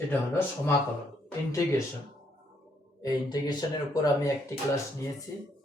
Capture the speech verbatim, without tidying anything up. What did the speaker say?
এটা হলো সমাকলন, ইন্টিগ্রেশন। এই ইন্টিগ্রেশনের উপর আমি একটি ক্লাস নিয়েছি।